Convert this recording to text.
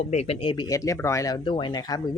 เบรกเป็น ABS เรียบร้อยแล้วด้วยนะครับหรือ